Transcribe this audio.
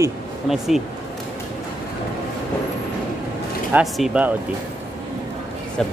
Sa may C. Ah, C ba o D? Sa